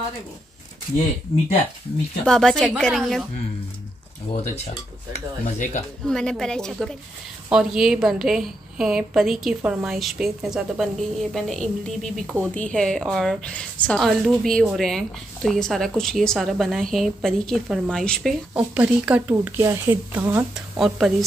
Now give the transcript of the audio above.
ये मीठा मीठा। बाबा चेक करेंगे। बहुत अच्छा, मज़े का। मैंने पहले चेक कर। और ये बन रहे हैं परी की फरमाइश पे, इतने ज़्यादा बन गई। ये मैंने इमली भी भिगो दी है और आलू भी हो रहे हैं। तो ये सारा कुछ, ये सारा बना है परी की फरमाइश पे। और परी का टूट गया है दांत और परी।